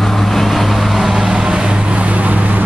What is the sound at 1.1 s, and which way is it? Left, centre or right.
Vehicle, centre.